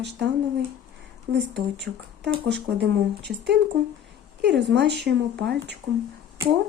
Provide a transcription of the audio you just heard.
Каштановий листочок. Також кладемо частинку і розмащуємо пальчиком по